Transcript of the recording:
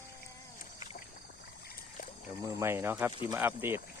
เดี๋ยวมื้อใหม่เนาะครับ สิมาอัปเดต